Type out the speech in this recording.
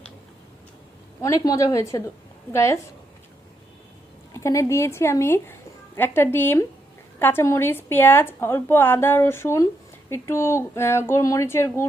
অনেক মজা হয়েছে গায়েস। এখানে দিয়েছি আমি একটা ডিম, কাঁচামরিচ, পেঁয়াজ, অল্প আদা রসুন, একটু গোলমরিচের গুঁড়ো।